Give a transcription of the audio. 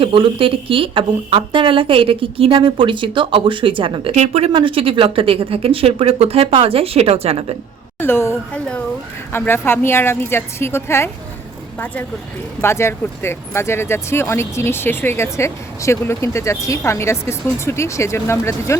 বলুন তো এটা কি এবং আপনার এলাকায় এটা কি কি নামে পরিচিত অবশ্যই জানাবেন। শেরপুরের মানুষ যদি ব্লগটা দেখে থাকেন, শেরপুরে কোথায় পাওয়া যায় সেটাও জানাবেন। হ্যালো। হ্যালো। আমরা ফামি আর আমি যাচ্ছি কোথায়? বাজার করতে। বাজার করতে। বাজারে যাচ্ছি, অনেক জিনিস শেষ হয়ে গেছে, সেগুলো কিনতে যাচ্ছি। ফামির আজকে স্কুল ছুটি, সেজন্য আমরা দুজন।